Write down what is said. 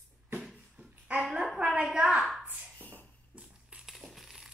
And look what I got.